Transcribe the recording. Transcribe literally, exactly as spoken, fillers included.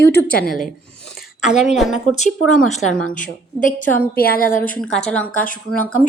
YouTube চ্যানেলে। আজ আমি রান্না করছি পোড়া মশলার মাংস। দেখছো আমি পেঁয়াজ, আদা, রসুন, কাঁচা লঙ্কা, শুকনো লঙ্কা আমি।